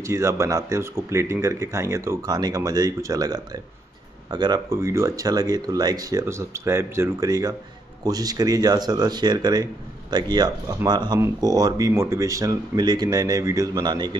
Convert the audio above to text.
चीज़ आप बनाते हैं उसको प्लेटिंग करके खाएंगे तो खाने का मज़ा ही कुछ अलग आता है। अगर आपको वीडियो अच्छा लगे तो लाइक, शेयर और सब्सक्राइब ज़रूर करिएगा। कोशिश करिए ज़्यादा से ज़्यादा शेयर करें ताकि आप हमको और भी मोटिवेशनल मिले कि नए नए वीडियोस बनाने के।